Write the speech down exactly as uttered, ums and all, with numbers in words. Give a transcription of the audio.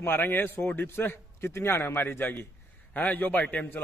मारेंगे सौ डिप्स कितनी आने मारी जाएगी। हैं यो भाई टाइम चला।